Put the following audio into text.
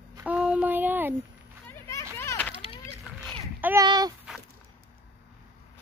Oh my god. Set it back up. I'm gonna hit it from here. Okay.